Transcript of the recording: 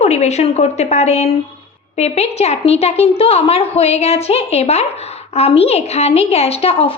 পরিবেশন করতে পারেন। পেঁপের চাটনিটা কিন্তু আমার হয়ে গেছে। এবার আমি এখানে গ্যাসটা অফ।